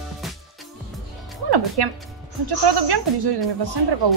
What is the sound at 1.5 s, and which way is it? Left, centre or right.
Speech, right.